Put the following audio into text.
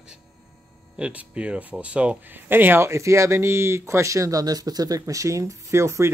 It's beautiful. So anyhow, if you have any questions on this specific machine, feel free to